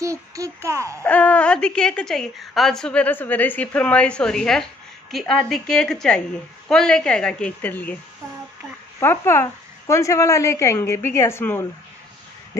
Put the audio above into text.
आदि केक चाहिए। आज सुबेरे सुबेरे इसकी फरमाइश हो रही है कि आदि केक चाहिए। कौन लेके आएगा केक तेरे लिए? पापा। पापा कौन से वाला लेके आएंगे, बिग या स्मॉल?